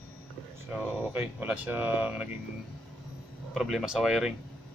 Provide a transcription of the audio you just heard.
So okay, wala siyang naging problema sa wiring.